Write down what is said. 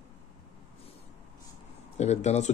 Evet, Dana.